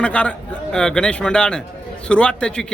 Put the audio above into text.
गणेश मंडळानं सुरुवात त्याची.